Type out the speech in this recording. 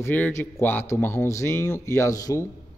Verde, 4 marronzinho e azul.